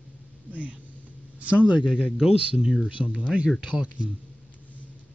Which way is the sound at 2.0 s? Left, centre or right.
Centre.